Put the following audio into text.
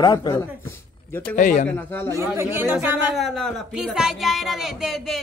Pero yo tengo ella, en la sala. Yo estoy viendo cama. Quizás ya era de.